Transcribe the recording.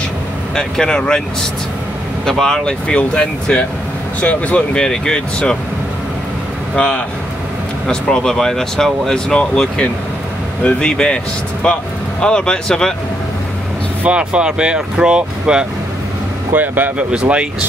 It kind of rinsed the barley field into it, so it was looking very good. So that's probably why this hill is not looking the best. But other bits of it, far, far better crop, but quite a bit of it was light.